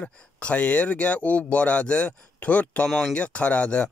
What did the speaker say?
Qayerga u boradi, to'rt tomonga qaradi.